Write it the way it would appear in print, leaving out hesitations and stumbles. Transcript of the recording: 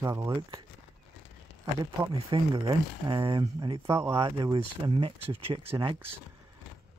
To have a look. I did pop my finger in, and it felt like there was a mix of chicks and eggs.